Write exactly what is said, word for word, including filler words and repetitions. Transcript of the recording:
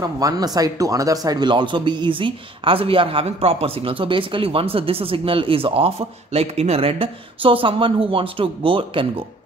From one side to another side will also be easy, as we are having proper signal. So basically once this signal is off, like in a red, so someone who wants to go can go.